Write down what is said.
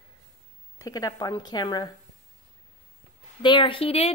Pick it up on camera. They are heated.